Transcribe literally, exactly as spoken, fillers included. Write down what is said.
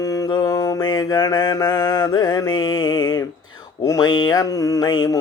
வந்தோமே கணநாதனே. உமை அன்னை.